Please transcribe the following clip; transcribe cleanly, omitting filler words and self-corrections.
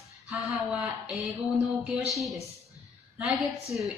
母は英語の教師です。来月。